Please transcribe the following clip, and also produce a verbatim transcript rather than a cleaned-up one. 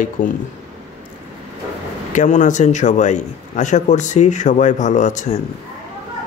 আলাইকুম। কেমন আছেন সবাই? আশা করছি সবাই ভালো আছেন।